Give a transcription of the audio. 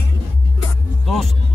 Dos.